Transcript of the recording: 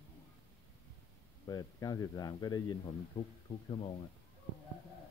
เปิด 93 ก็ได้ยินผมทุกชั่วโมงอะ